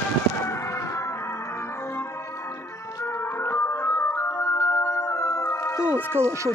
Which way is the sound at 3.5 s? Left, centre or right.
Left.